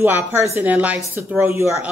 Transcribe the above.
You are a person that likes to throw your